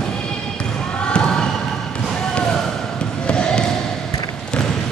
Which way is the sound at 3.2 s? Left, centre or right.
Centre.